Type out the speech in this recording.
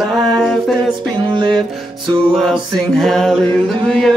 Life that's been lived, so I'll sing hallelujah.